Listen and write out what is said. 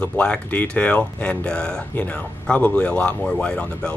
The black detail and, you know, probably a lot more white on the bell.